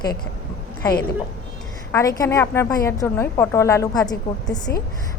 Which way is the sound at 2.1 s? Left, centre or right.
Centre.